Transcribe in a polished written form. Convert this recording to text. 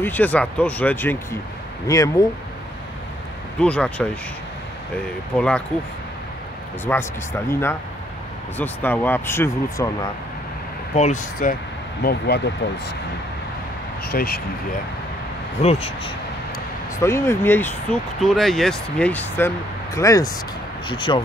Mianowicie za to, że dzięki niemu duża część Polaków z łaski Stalina została przywrócona Polsce, mogła do Polski szczęśliwie wrócić. Stoimy w miejscu, które jest miejscem klęski życiowej.